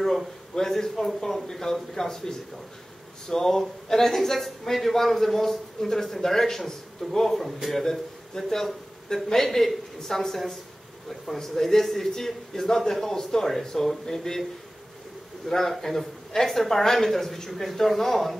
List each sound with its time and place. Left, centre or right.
0.6 s a man's voice: centre
15.4 s a man's voice: centre